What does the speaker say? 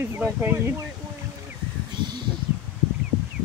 Только есть.